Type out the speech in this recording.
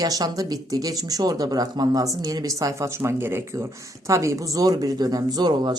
Yaşandı, bitti. Geçmişi orada bırakman lazım. Yeni bir sayfa açman gerekiyor. Tabii bu zor bir dönem, zor olacak.